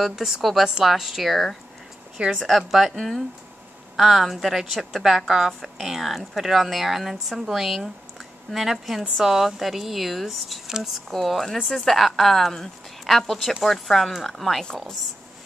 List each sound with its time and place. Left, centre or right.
0.0 s speech: centre
2.1 s a woman's voice: centre
2.4 s speech: centre